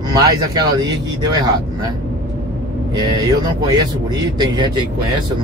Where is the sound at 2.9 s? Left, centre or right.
Centre.